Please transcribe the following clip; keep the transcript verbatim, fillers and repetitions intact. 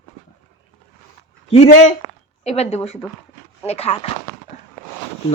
কি রে? এবার দেবো শুধু, নে খা খা।